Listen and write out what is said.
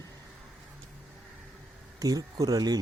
திருக்குறளில்.